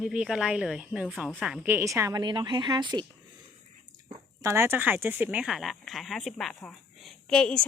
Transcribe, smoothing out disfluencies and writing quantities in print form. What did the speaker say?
พี่ๆก็ไล่เลย1 2 3เกอิชาวันนี้ต้องให้50ตอนแรกจะขาย70ไม่ขายละ ขาย50 บาทพอ เกอิชา